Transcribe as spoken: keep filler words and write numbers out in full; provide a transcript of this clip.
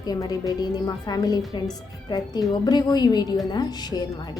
ಮರಿಬೇಡಿ. ನಿಮ್ಮ family, friends ಪ್ರತಿಯೊಬ್ಬರಿಗೂ ಈ ವಿಡಿಯೋನ ಶೇರ್ ಮಾಡಿ.